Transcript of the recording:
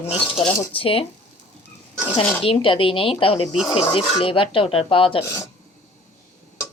Mix করা হচ্ছে। এখানে ডিমটা দিই নেই, তাহলে বিফের যে ফ্লেভারটা ওটার পাওয়া যাবে না।